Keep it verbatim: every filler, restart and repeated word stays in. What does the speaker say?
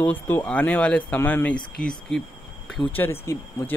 दोस्तों आने वाले समय में इसकी इसकी फ्यूचर इसकी मुझे।